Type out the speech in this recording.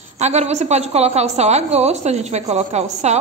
Agora você pode colocar o sal a gosto, a gente vai colocar o sal.